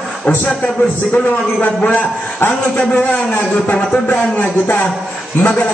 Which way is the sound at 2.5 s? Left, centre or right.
Left.